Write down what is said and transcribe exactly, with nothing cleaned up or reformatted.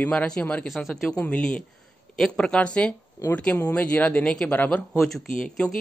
बीमा राशि हमारे किसान साथियों को मिली है, एक प्रकार से ऊँट के मुंह में जीरा देने के बराबर हो चुकी है, क्योंकि।